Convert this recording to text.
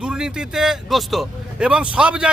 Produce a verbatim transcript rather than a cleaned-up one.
দুর্নীতিতে গ্রস্ত এবং সব জায়গায়।